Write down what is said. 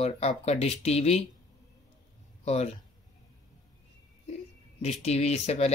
और आपका dish TV, और डिश टीवी इससे पहले।